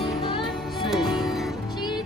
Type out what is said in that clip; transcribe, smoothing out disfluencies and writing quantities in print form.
Sí.